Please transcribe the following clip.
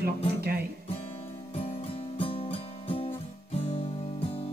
Lock the gate.